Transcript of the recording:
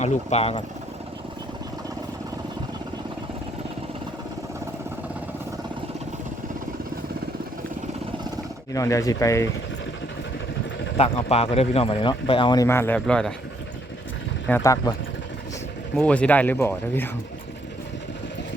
เอาลูกปลาก่อน พี่น้อง เดี๋ยวสิไปตักเอาปลาก่อนเด้อพี่น้อง บัดนี้เนาะ ไปเอาอันนี้มาเรียบร้อยแล้ว แนวตักเบิ่ง บ่ฮู้ว่าสิได้หรือบ่เด้อพี่น้อง